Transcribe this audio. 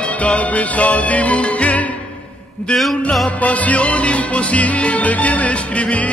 Cabeza dibujé de una pasión imposible que me escribí.